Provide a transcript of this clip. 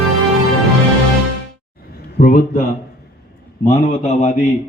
ಪ್ರಬುದ್ಧ ಮಾನವತಾವಾದಿ.